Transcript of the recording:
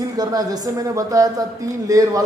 करना है। जैसे मैंने बताया था 3 लेयर वाला।